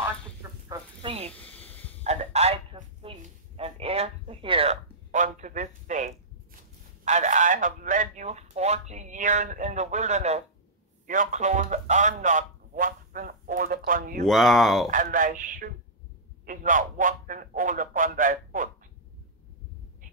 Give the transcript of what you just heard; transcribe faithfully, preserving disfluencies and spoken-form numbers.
Heart to perceive, and eye to see, and ears to hear unto this day. And I have led you forty years in the wilderness. Your clothes are not waxen old upon you. Wow. And thy shoe is not waxen old upon thy foot.